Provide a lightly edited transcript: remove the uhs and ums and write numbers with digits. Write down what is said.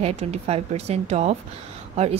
है 25% ऑफ। और।